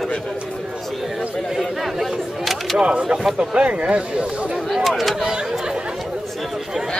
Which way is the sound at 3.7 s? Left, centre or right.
Right.